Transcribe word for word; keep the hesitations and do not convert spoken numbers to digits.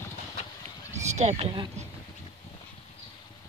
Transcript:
Stepped out.